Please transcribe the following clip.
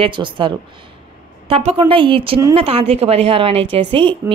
చూస్తారు. తప్పకుండా ఈ చిన్న తాంత్రిక పరిహారం అనేది చేసి మీ